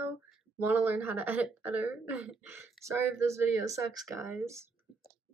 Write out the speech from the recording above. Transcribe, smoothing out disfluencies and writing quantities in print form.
Want to learn how to edit better. Sorry if this video sucks, guys.